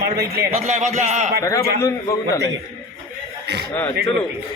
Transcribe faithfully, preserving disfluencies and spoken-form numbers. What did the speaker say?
बदलाय बदला. सगळा बदलून बघून झालंय. हा, चलो.